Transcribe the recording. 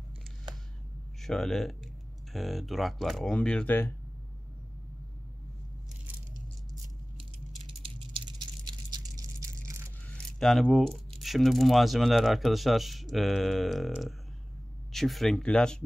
Şöyle duraklar 11'de. Yani bu şimdi bu malzemeler arkadaşlar çift renkliler.